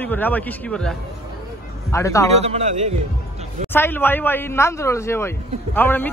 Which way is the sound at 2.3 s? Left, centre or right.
Right.